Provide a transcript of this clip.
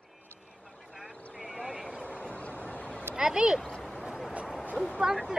Abi.